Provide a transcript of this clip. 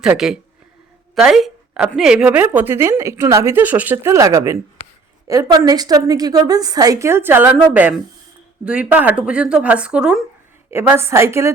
থাকে। তাই আপনি এইভাবে প্রতিদিন একটু নাভিতে সর্ষের তেল লাগাবেন। এরপর নেক্সট আপনি কি করবেন, সাইকেল চালানো ব্যায়াম। দুই পা হাঁটু পর্যন্ত ভাঁজ করুন। এবার সাইকেলের